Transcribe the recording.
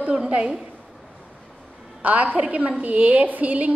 ఉంటాయి. ఆఖరికి మనకి ఏ ఫీలింగ్.